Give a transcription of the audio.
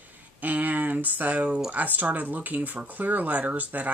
And so I started looking for clear letters that